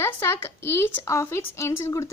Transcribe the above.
Suck each of its ends.